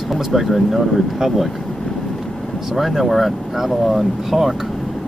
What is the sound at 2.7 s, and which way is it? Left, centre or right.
Speech, centre.